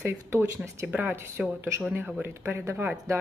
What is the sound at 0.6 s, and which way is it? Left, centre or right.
Speech, centre.